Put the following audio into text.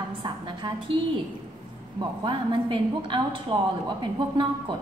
คำศัพท์นะคะที่ บอกว่ามันเป็นพวก outlaw หรือว่าเป็นพวกนอกกฎ